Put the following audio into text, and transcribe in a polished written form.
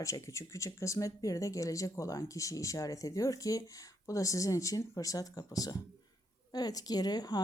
Küçük küçük kısmet, bir de gelecek olan kişiyi işaret ediyor ki bu da sizin için fırsat kapısı. Evet, geri.